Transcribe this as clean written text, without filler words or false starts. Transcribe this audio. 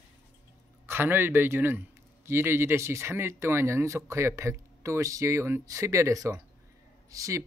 간헐 멸균은 1일 1회씩 3일 동안 연속하여 100도씨의 습열에서